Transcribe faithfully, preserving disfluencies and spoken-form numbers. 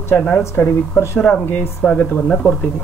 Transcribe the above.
Channel study with ಪರಶುರಾಮ್ಗೆ ಸ್ವಾಗತವನ್ನು ಕೋರ್ತೀನಿ.